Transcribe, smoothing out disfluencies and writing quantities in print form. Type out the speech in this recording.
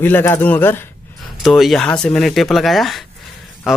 भी लगा दूं अगर, तो यहाँ से मैंने टेप लगाया। और।